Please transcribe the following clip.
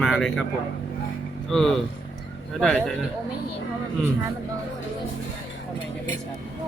มาเลยครับผม เออ ใช้ได้ใช้ได้ โอไม่เห็นเพราะมันไม่ชัดมันตอนกลางคืน ทำไมยังไม่ชัด